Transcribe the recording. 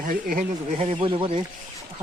এখানে বলে পরে।